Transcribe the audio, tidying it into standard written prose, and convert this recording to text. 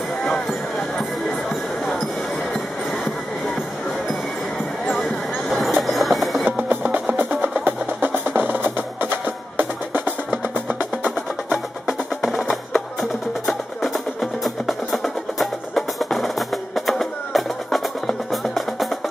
(no speech)